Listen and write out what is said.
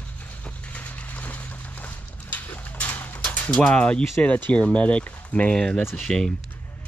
Wow, you say that to your medic? Man, that's a shame.